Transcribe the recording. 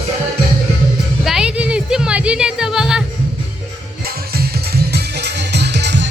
गाई ती नुसती मजीन येतं बघा.